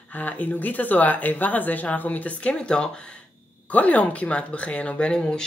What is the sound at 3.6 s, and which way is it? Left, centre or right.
Speech, left.